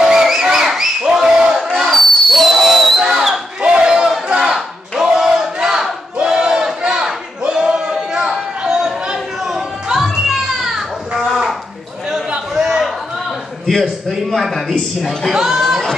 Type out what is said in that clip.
Tío, estoy matadísimo, tío.